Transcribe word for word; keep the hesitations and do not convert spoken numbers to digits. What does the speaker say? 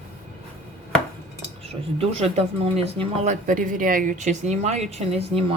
Щось дуже давно не знімала, перевіряю, чи знімаю, чи не знімаю.